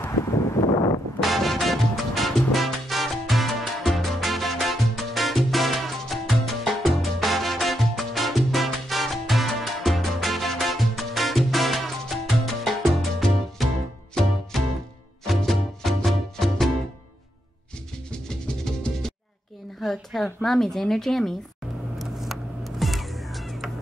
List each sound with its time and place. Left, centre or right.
0.2 s a sound: left
1.2 s music: centre
18.3 s music: centre
19.8 s a woman's voice: centre
21.9 s music: centre